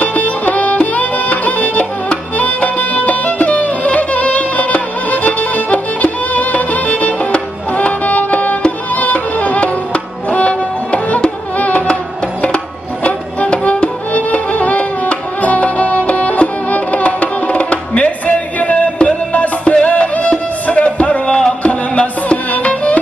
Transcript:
Men sevgini bilmasdim, sira parvo qilmasdim.